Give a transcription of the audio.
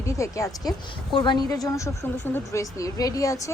থেকে আজকে কোরবানি ঈদের জন্য সব সুন্দর সুন্দর ড্রেস নিয়ে রেডি আছে।